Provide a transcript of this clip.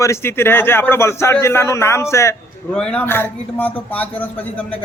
પરિસ્થિતિ રહે છે? આપણે વલસાડ જિલ્લાનું નામ છે. રોહિણા માર્કેટમાં તો 5 વર્ષ પછી તમને.